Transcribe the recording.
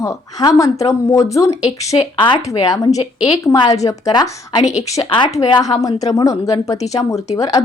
हा मंत्र मोजून 108 वेळा म्हणजे एक माळ जप करा आणि 108 वेळा हा मंत्र म्हणून गणपतीच्या मूर्तीवर.